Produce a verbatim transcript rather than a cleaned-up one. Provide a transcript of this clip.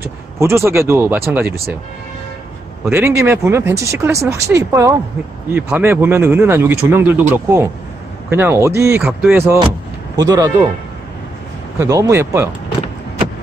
보조석에도 마찬가지로 있어요. 어, 내린 김에 보면 벤츠 C클래스는 확실히 예뻐요. 이 밤에 보면 은은한 여기 조명들도 그렇고 그냥 어디 각도에서 보더라도 그냥 너무 예뻐요.